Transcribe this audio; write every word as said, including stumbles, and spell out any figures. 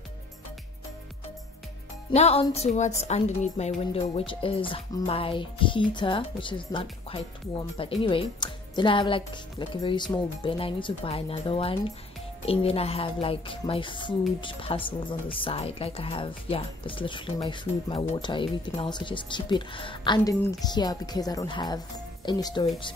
Now on to what's underneath my window, which is my heater, which is not quite warm, but anyway. Then I have like like a very small bin. I need to buy another one. And then I have like my food parcels on the side. Like I have, yeah, that's literally my food, my water, everything else. I just keep it underneath here because I don't have any storage.